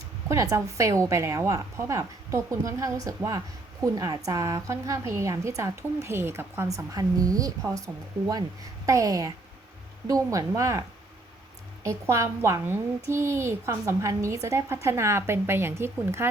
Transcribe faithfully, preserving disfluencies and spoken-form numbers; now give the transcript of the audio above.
คุณอาจจะ fail ไปแล้วอะเพราะแบบตัวคุณค่อนข้างรู้สึกว่า คุณอาจจะค่อนข้างพยายามที่จะทุ่มเทกับความสัมพันธ์นี้พอสมควร แต่ ดูเหมือนว่า ไอ้ความหวังที่ความสัมพันธ์นี้จะได้พัฒนาเป็นไปอย่างที่คุณคาด